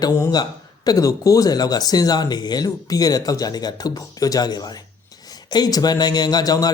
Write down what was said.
တဝန်းကတက္ကသိုလ်90လောက်ကစဉ်းစားနေတယ်လို့ပြီးခဲ့တဲ့သောကြာနေ့ကထုတ်ဖော်ပြောကြားခဲ့ပါတယ်။အဲ့ဒီဂျပန်နိုင်ငံကကျောင်းသား